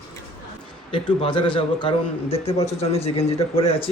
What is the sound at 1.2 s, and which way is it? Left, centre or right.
A man's voice, centre.